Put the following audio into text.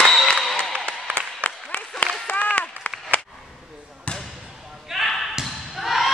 Nice, Alyssa.